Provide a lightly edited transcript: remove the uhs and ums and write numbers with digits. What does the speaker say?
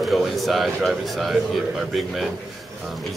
Go inside, drive inside, get our big men easy.